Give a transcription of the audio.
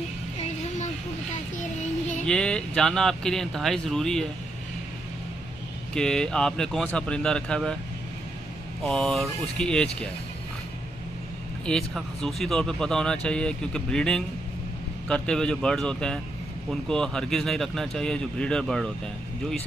हम आपको बताते रहेंगे। ये जानना आपके लिए इंतहाई ज़रूरी है कि आपने कौन सा परिंदा रखा हुआ है और उसकी एज क्या है। एज का ख़ुसूसी तौर पे पता होना चाहिए, क्योंकि ब्रीडिंग करते हुए जो बर्ड्स होते हैं उनको हरगिज़ नहीं रखना चाहिए। जो ब्रीडर बर्ड होते हैं, जो इस